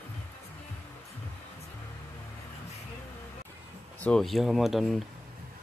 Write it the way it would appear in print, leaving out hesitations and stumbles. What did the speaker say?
So, hier haben wir dann